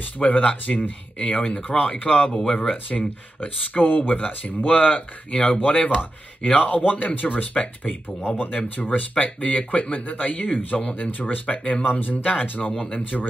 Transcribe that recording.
Whether that's in, you know, in the karate club, or whether that's in at school, whether that's in work, you know, whatever. You know, I want them to respect people. I want them to respect the equipment that they use. I want them to respect their mums and dads, and I want them to